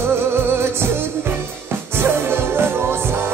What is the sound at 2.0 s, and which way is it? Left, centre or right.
Music, right.